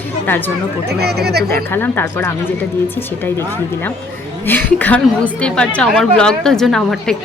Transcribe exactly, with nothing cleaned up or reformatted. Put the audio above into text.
তার জন্য প্রথমে একটা দুটো দেখালাম, তারপর আমি যেটা দিয়েছি সেটাই দেখিয়ে দিলাম, কারণ বুঝতেই পারছো আমার ব্লগ তো, ওই জন্য আমারটা।